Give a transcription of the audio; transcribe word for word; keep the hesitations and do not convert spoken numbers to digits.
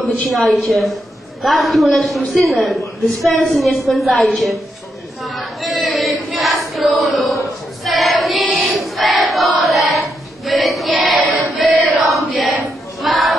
Wycinajcie. Dar królewskim synem, dyspensy nie spędzajcie. Natychmiast królu spełnij swe wole, wytnie, wyrąbie.